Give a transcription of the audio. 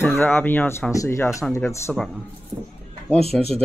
现在阿斌要尝试一下上这个翅膀啊。我顺势。